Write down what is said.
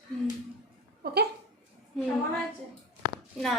ওকে। না।